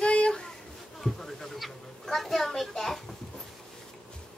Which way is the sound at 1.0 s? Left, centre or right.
Centre.